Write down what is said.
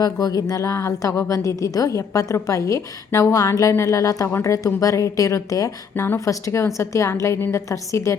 ಹೋಗಿದ್ನಲ್ಲ, ಅಲ್ಲಿ ತೊಗೊಬಂದಿದ್ದಿದ್ದು 70 ರೂಪಾಯಿ. ನಾವು ಆನ್ಲೈನಲ್ಲೆಲ್ಲ ತೊಗೊಂಡ್ರೆ ತುಂಬ ರೇಟ್ ಇರುತ್ತೆ. ನಾನು ಫಸ್ಟಿಗೆ ಒಂದು ಸತಿ ಆನ್ಲೈನಿಂದ ತರಿಸಿದ್ದೆ.